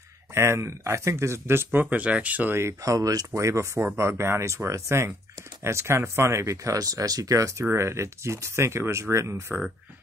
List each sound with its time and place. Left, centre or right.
0.3 s speech: right
2.8 s speech: right
3.3 s speech: right